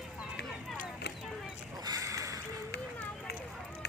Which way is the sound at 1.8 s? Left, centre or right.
Right.